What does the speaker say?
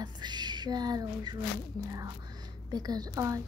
Shadows right now because I